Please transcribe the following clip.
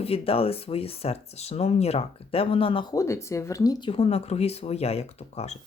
Віддали своє серце, шановні раки, де вона знаходиться, і верніть його на круги своя, як то кажуть.